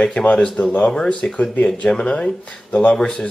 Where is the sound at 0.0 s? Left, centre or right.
Centre.